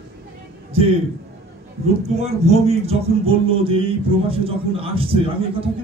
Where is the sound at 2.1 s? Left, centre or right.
Centre.